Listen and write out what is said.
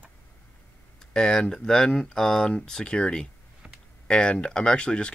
And then on security. And I'm actually just